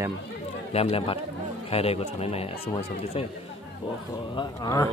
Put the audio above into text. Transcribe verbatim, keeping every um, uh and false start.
Lime lime lime भात खाइरहेको छन् होइन यहाँ सुमन सोल्टी चाहिँ। ओहो।